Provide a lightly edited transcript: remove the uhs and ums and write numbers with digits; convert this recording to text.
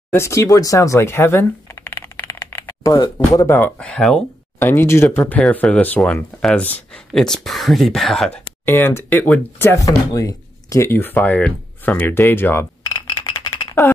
This keyboard sounds like heaven, but what about hell? I need you to prepare for this one, as it's pretty bad. And it would definitely get you fired from your day job.